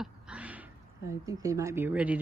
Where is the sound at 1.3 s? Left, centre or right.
Centre.